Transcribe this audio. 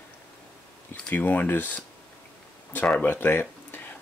If you want to just, sorry about that.